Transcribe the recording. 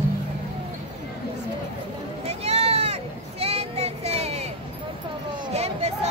Señor, siéntense. Por favor. Ya empezó.